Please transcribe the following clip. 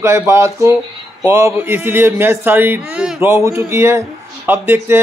है भारत को और इसलिए मैच सारी ड्रॉ हो चुकी है। अब देखते हैं।